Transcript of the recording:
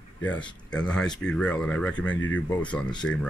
Yes, and the high-speed rail, and I recommend you do both on the same route.